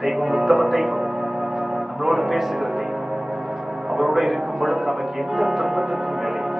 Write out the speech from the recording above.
தெய்வம் உத்தம தெய்வம், நம்மளோடு பேசுகிற தெய்வம். அவரோடு இருக்கும் பொழுது நமக்கு எந்த துன்பத்திற்கும் வேலை.